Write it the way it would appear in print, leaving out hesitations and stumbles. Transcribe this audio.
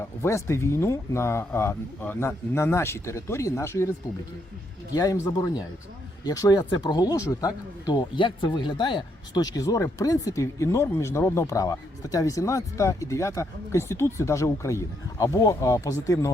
Вести війну на нашій території нашої республіки. Я їм забороняю це. Якщо я це проголошую, так, то як це виглядає з точки зору принципів і норм міжнародного права? Стаття 18 і 9 Конституції даже України або позитивного.